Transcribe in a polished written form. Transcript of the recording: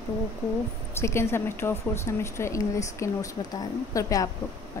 लोगों को second semester और fourth semester English के नोट्स बता रही हूँ, कृपया आप लोग।